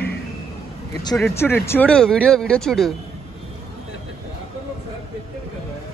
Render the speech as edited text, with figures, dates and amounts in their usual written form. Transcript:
ఇటు చూడు, ఇటు చూడు, ఇటు చూడు, వీడియో చూడు.